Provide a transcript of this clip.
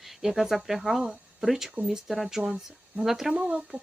яка запрягала бричку містера Джонса. Вона тримала.